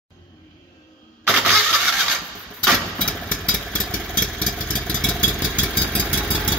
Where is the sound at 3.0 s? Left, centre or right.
Centre.